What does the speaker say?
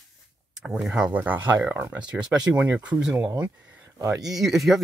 When you have like a higher armrest here, especially when you're cruising along. If you have